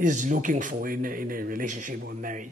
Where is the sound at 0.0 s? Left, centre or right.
Right.